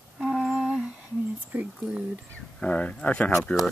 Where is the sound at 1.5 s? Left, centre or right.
Right.